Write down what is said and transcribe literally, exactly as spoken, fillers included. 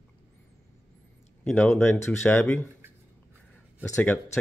You know, nothing too shabby. Let's take out, take